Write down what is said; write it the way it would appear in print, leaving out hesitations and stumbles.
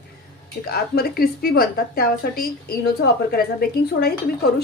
एक आतमध्ये क्रिस्पी बनतात, त्यासाठी इनोचा वापर करायचा. बेकिंग सोडाही तुम्ही करू.